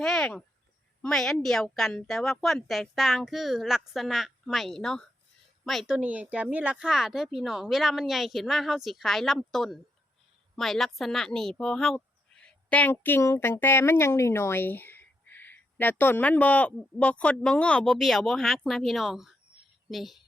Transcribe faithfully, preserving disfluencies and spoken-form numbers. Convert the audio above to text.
พง ไม้อันเดียวกัน แต่ว่าความแตกต่างคือลักษณะไม้เนาะ ไม้ตัวนี้จะมีราคาเด้อพี่น้อง เวลามันใหญ่ขึ้นมาเฮาสิขายลำต้น ไม้ลักษณะนี้พอเฮา แต่งกิ่งตั้งแต่มันยังน้อยๆแล้วต้นมันบ่บ่คดบ่งอบ่เบี้ยวบ่หักนะพี่น้อง นี่